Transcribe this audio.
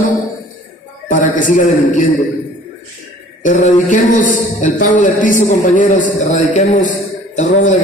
Para que siga delinquiendo. Erradiquemos el pago de piso, compañeros, erradiquemos el robo de